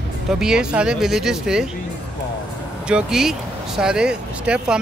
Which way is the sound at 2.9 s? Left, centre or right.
Centre.